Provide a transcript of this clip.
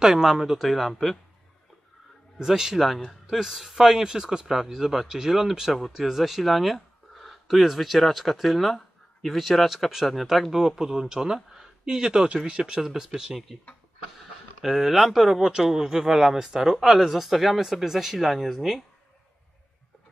Tutaj mamy do tej lampy zasilanie. To jest fajnie wszystko sprawdzić. Zobaczcie, zielony przewód jest zasilanie, tu jest wycieraczka tylna i wycieraczka przednia. Tak było podłączone. I idzie to oczywiście przez bezpieczniki. Lampę roboczą wywalamy starą, ale zostawiamy sobie zasilanie z niej.